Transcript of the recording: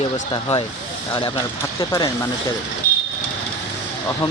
অবস্থা হয়, তাহলে আপনারা ভাবতে পারেন মানুষের অহং।